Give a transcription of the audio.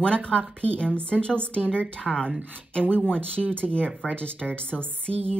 1 o'clock p.m. Central Standard Time, and we want you to get registered. So see you.